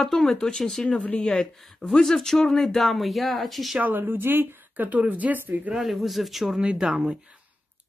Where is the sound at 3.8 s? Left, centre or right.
Right.